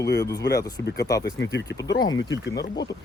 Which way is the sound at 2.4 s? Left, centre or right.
Left.